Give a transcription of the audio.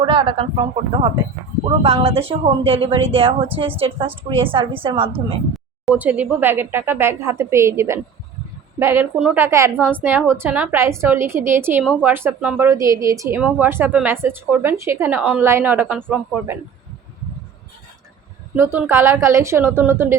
করে order confirm করতে হবে। পুরো বাংলাদেশে হোম ডেলিভারি দেওয়া হচ্ছে স্টেডফাস্ট কুরিয়ার সার্ভিসের মাধ্যমে। পৌঁছে দিব, ব্যাগের টাকা ব্যাগ হাতে পেয়ে দিবেন। ব্যাগের কোনো টাকা অ্যাডভান্স নেওয়া হচ্ছে না। প্রাইসটাও লিখে দিয়েছি, ইমো হোয়াটসঅ্যাপ নাম্বারও দিয়ে দিয়েছি। ইমো হোয়াটসঅ্যাপে মেসেজ করবেন, সেখানে অনলাইনে অর্ডার কনফার্ম করবেন। নতুন কালার কালেকশন, নতুন নতুন।